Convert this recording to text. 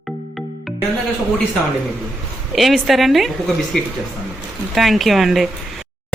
అందరూ కలిసి ఒకటి ఇస్తామండి మీకు. ఏమి ఇస్తారండి? ఒక్కొక్క బిస్కెట్ ఇచ్చేస్తాం మీకు. Thank you అండి.